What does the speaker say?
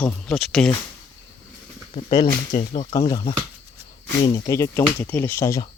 Luaj tsis qis li. Peb peb leeg ces luaj qeeb zog na. Nej niam peb coob coob ces thiaj li sai zog.